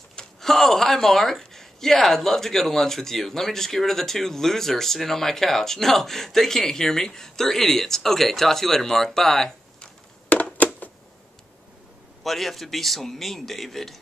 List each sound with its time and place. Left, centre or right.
0.1 s speech: centre
10.3 s a sound: left
12.2 s speech: centre